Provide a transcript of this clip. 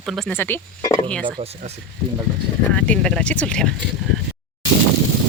पण बसण्यासाठी. आणि हे असं. असे तीन दगडाचे. हा, तीन दगडाची चूल ठेवा.